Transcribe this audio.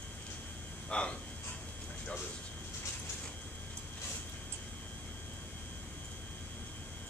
Actually, I'll just.